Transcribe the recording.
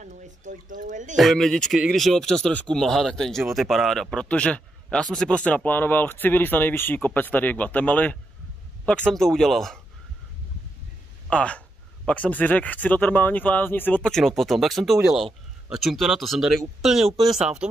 Povím lidičky, i když je občas trošku mlha, tak ten život je paráda, protože já jsem si prostě naplánoval, chci vylízt na nejvyšší kopec tady v Guatemali, tak jsem to udělal. A pak jsem si řekl, chci do termálních lázní si odpočinout potom, tak jsem to udělal. A čum to na to, jsem tady úplně, úplně sám v tom.